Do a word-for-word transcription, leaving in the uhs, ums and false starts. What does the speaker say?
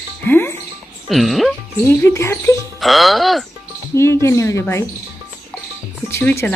हैं? एक विद्यार्थी? ये क्या न्यूज़ है भाई, कुछ भी चला।